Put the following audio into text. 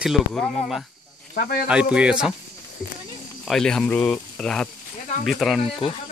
माथिल्लो घुर्मुमा आइपुगेका छौँ। अहिले हाम्रो राहत वितरणको।